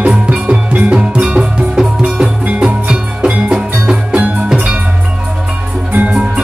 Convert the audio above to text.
(no speech)